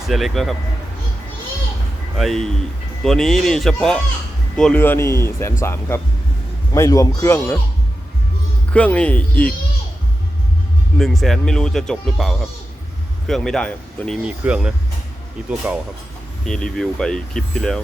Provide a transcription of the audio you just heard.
เสียเล็กแล้วครับ ไอ ตัวนี้นี่เฉพาะตัวเรือนี่130,000ครับ ไม่รวมเครื่องนะ เครื่องนี่อีก100,000ไม่รู้จะจบหรือเปล่าครับ เครื่องไม่ได้ครับ ตัวนี้มีเครื่องนะ มีตัวเก่าครับ ที่รีวิวไปคลิปที่แล้ว